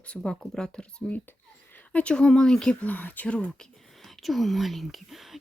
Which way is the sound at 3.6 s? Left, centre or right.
Centre.